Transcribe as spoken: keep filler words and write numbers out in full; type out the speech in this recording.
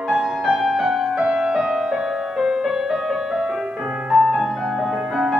(no speech)